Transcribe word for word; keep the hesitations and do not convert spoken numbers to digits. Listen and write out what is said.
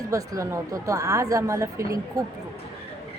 बसलो नव्हतो. तो आज आम्हाला फिलिंग खूप.